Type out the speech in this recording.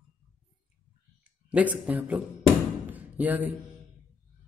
देख सकते हैं आप लोग, ये आ गई।